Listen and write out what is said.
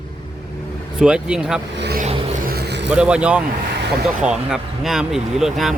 สวยจริงครับ บ่ได้ว่าย่องของเจ้าของครับ งามอีหลีรถงาม